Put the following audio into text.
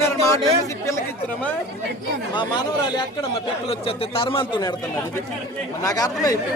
మాట వేసి పిల్లకి ఇచ్చినామా? మా మనవరాలు ఎక్కడ మా పిక్కలు వచ్చేస్తే తరమంతూ నెడుతున్నది. ఇది నాకు అర్థమైపోయింది.